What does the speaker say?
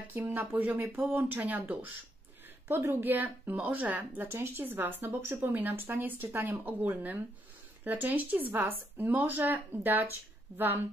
Takim na poziomie połączenia dusz. Po drugie, może dla części z Was, no bo przypominam, czytanie jest czytaniem ogólnym, dla części z Was może dać Wam